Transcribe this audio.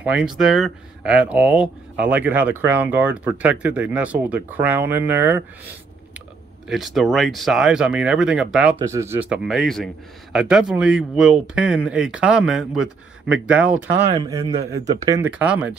Complaints there at all. I like it how the crown guard's protected. They nestled the crown in there. It's the right size. I mean, everything about this is just amazing. I definitely will pin a comment with McDowell Time in the pin the comment.